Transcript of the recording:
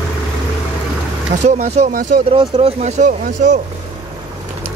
Masuk, masuk, masuk, terus, terus, masuk, masuk.